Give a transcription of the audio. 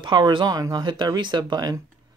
Power's on. I'll hit that reset button.